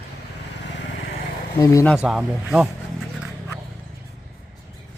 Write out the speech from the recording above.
ไม่มีหน้าสามเลยเนาะ